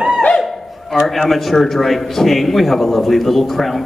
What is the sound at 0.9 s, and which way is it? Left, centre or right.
A man's voice, centre.